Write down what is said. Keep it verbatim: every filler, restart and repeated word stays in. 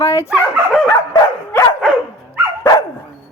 Називається?